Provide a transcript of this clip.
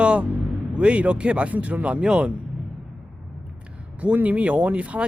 왜 이렇게 말씀드렸냐면 부모님이 영원히 살아.